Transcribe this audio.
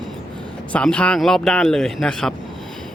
3 ทางรอบด้านเลยนะครับ